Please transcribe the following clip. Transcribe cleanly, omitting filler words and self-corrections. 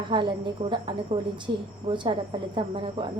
గ్రహాలన్నీ కూడా అనుకూలించి గోచార ఫలితం మనకు.